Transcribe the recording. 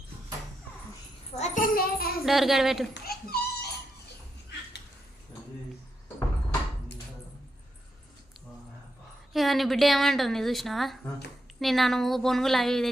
Door గడ పెట్టు. ఇక నీ బిడ్డ ఏమంటుంది చూసినావా? నిన్న నువ్వు బొనుగులు అవి.